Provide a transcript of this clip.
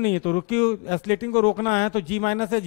नहीं है, तो रुकी एसिलेटिंग को रोकना है तो G minus है।